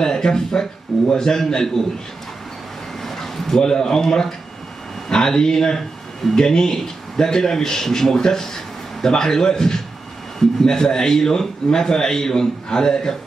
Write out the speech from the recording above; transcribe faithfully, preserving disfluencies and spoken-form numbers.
كفك وزن القول، ولا عمرك علينا جنيت. ده كده مش مش مجتث، ده بحر الوافر. مفاعيل مفاعيل على كف.